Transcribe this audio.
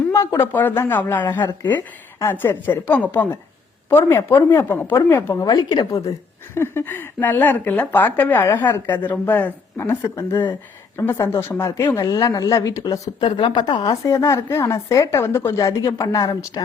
அம்மா கூட போறதாங்க அவ்வளோ அழகா இருக்கு. சரி சரி, போங்க போங்க, பொறுமையா பொறுமையா போங்க, பொறுமையா போங்க, வலிக்கிற போது. நல்லா இருக்குல்ல, பார்க்கவே அழகா இருக்கு. அது ரொம்ப மனசுக்கு வந்து ரொம்ப சந்தோஷமா இருக்கு. இவங்க எல்லாம் நல்லா வீட்டுக்குள்ள சுத்துறதெல்லாம் பார்த்தா ஆசையா தான் இருக்கு. ஆனா சேட்டை வந்து கொஞ்சம் அதிகம் பண்ண ஆரம்பிச்சிட்டாங்க.